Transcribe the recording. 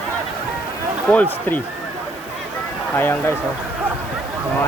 Falls 3. Ayan guys, oh. Mga